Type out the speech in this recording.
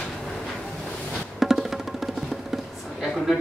Sorry, I could not.